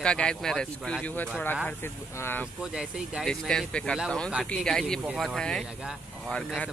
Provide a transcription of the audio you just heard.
का गाइस मैं रेस्क्यू जो है थोड़ा घर से उसको जैसे ही गाइस डिस्टेंस पे करता हूँ, क्योंकि गाइस ये बहुत है और घर।